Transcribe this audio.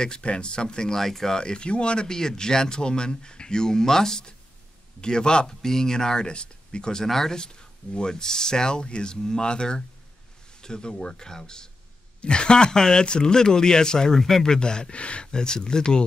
Sixpence, something like, if you want to be a gentleman, you must give up being an artist, because an artist would sell his mother to the workhouse. That's a little, yes, I remember that. That's a little.